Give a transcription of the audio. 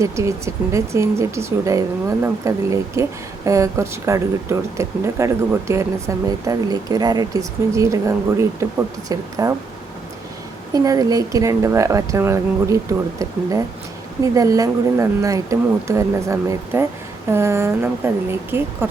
ചട്ടി വെച്ചിട്ടുണ്ട്. ചീനച്ചട്ടി ചൂടായി വരുമ്പോൾ നമുക്കതിലേക്ക് കുറച്ച് കടുക് ഇട്ട് കൊടുത്തിട്ടുണ്ട്. കടുക് പൊട്ടി വരുന്ന സമയത്ത് അതിലേക്ക് ഒരു അര ടീസ്പൂൺ ജീരകം കൂടി ഇട്ട് പൊട്ടിച്ചെടുക്കാം. പിന്നെ അതിലേക്ക് 2 വറ്റൽമുളകും കൂടി ഇട്ട് കൊടുത്തിട്ടുണ്ട്. ഇനി ഇതെല്ലാം കൂടി നന്നായിട്ട് മൂത്ത് വരുന്ന സമയത്ത് നമുക്കതിലേക്ക്